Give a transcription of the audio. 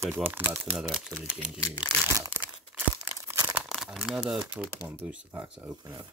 Good, welcome back to another episode of GNG News. We have another Pokemon booster pack to open up.